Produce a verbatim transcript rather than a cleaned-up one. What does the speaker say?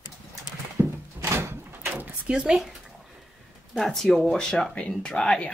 Excuse me. That's your washer and dryer.